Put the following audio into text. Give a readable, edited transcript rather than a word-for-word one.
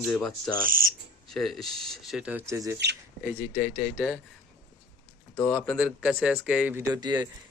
যে বাচ্চা সেটা হচ্ছে যে এই যে এটা এটা এটা। তো আপনাদের কাছে আজকে এই ভিডিওটি।